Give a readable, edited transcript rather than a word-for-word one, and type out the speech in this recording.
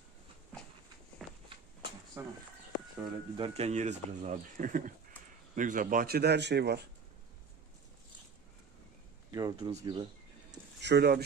Baksana. Şöyle giderken yeriz biraz abi. Ne güzel. Bahçede her şey var. Gördüğünüz gibi. Şöyle abi.